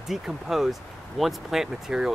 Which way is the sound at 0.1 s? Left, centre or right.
Centre.